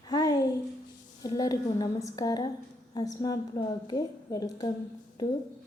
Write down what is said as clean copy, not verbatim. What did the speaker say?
Hi, ಎಲ್ಲರಿಗೂ ನಮಸ್ಕಾರ. Asma ಬ್ಲಾಗ್ಗೆ welcome to.